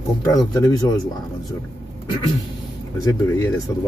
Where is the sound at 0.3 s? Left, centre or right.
Centre.